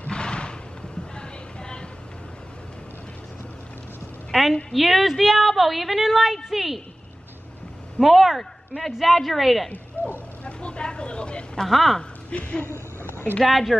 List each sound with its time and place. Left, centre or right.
0.1 s a sound: centre
1.1 s music: centre
4.3 s a sound: centre
4.7 s a woman's voice: centre
8.0 s a woman's voice: centre
10.4 s a sound: left
11.6 s a woman's voice: centre
12.3 s speech: left
13.4 s a woman's voice: centre